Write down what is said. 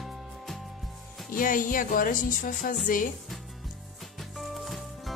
E aí, agora a gente vai fazer.